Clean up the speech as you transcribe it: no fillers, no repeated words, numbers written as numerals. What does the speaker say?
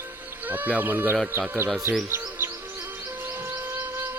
आपल्या मनगटात ताकद असेल.